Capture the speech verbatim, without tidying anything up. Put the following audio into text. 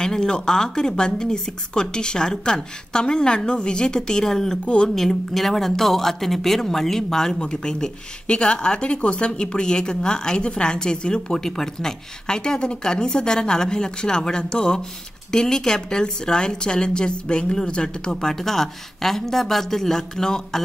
ఫైనల్లో ఆఖరి బంతిని సిక్స్ కొట్టి షారుఖ్ ఖాన్ తమిళనాడును విజేత తీరాలకు నిలవడంతో అతని పేరు మళ్లీ మారుమోగిపోయింది. ఇక అతడి కోసం ఇప్పుడు ఏకంగా ఐదు ఫ్రాంచైజీలు పోటీ పడుతున్నాయి. అయితే అతని కనీస ధర నలభై లక్షలు అవ్వడంతో Delhi Capitals, royal Challengers Bengaluru జట్టుతో పాటుగా అహ్మదాబాద్, లక్నో.